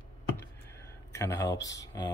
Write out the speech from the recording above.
Kind of helps.